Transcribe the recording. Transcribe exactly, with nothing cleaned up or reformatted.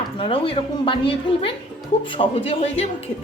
আপনারাও এরকম বানিয়ে ফেলবেন, খুব সহজে হয়ে যায় এবং খেতে।